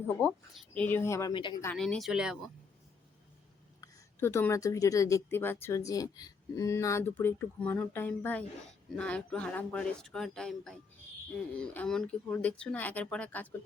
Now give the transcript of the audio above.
হবো, রেডি হয়ে আবার মেয়েটাকে গানে নিয়ে চলে যাবো। তো তোমরা তো ভিডিওটা দেখতে পাচ্ছ যে না দুপুরে একটু ঘুমানোর টাইম পাই, না একটু আরাম করার রেস্ট করার টাইম পাই। এমনকি দেখছো না একের পর এক কাজ করতে।